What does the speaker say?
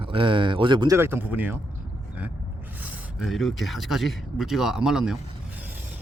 예, 어제 문제가 있던 부분이에요. 예. 예, 이렇게 아직까지 물기가 안 말랐네요.